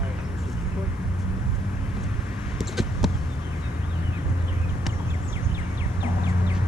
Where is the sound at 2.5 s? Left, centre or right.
Centre.